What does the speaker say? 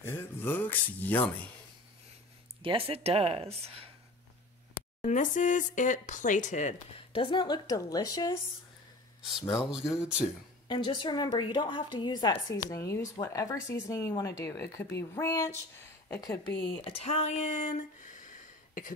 It looks yummy. Yes, it does. And this is it plated. Doesn't it look delicious? Smells good too. And just remember, you don't have to use that seasoning. Use whatever seasoning you want to do. It could be ranch, it could be Italian, it could